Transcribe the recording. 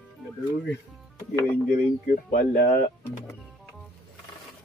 Aduh, geleng-geleng kepala.